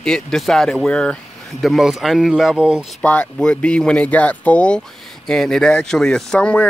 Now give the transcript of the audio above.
It decided where the most unlevel spot would be when it got full, and it actually is somewhere